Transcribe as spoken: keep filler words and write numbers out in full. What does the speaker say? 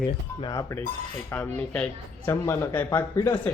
ને આપણે કઈ કામ નહીં, કાંઈક જમવાનો કાંઈ ભાગ પીડ્યો છે.